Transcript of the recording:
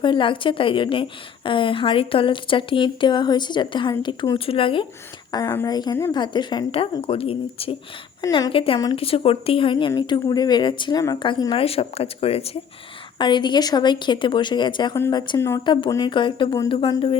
লাগছে, তাই জন্যে হাঁড়ির তলাতে চারটে ইট দেওয়া হয়েছে যাতে হাঁড়িটা একটু উঁচু লাগে। আর আমরা এখানে ভাতের ফ্যানটা গলিয়ে নিচ্ছি। মানে আমাকে তেমন কিছু করতেই হয়নি, আমি একটু ঘুরে বেড়াচ্ছিলাম আর কাকিমারাই সব কাজ করেছে। আর এদিকে সবাই খেতে বসে গেছে। এখন বাজছে 9টা। বোনের কয়েকটা বন্ধু বান্ধব।